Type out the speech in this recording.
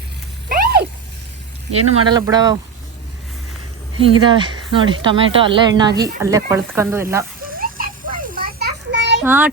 ಏನು ಮಾಡಲ್ಲ ಬಿಡವ. ಹಿಂಗಿದಾವೆ ನೋಡಿ ಟೊಮೆಟೊ, ಅಲ್ಲೇ ಹಣ್ಣಾಗಿ ಅಲ್ಲೇ ಕೊಳ್ತ್ಕೊಂಡು ಎಲ್ಲ. ಹಾಂ.